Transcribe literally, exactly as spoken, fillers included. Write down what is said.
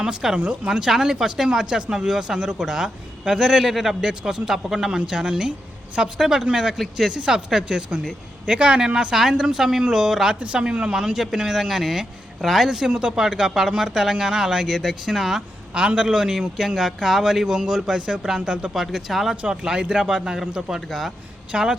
నమస్కారములు. మన ఛానల్ని first time watch చేస్తున్న వ్యూవర్స్ అందరూ కూడా weather related updates కోసం తప్పకుండా మన ఛానల్ని సబ్స్క్రైబ్ బటన్ మీద క్లిక్ చేసి సబ్స్క్రైబ్ చేసుకోండి. ఇక నిన్న సాయంత్రం సమయంలో, రాత్రి సమయంలో మనం చెప్పిన విధంగానే రాయలసీమతో పాటుగా పడమర తెలంగాణ, అలాగే దక్షిణ ఆంధ్రలోని ముఖ్యంగా కావలి, ఒంగోలు పరిసర ప్రాంతాలతో పాటుగా చాలా చోట్ల, హైదరాబాద్ నగరంతో పాటుగా చాలా.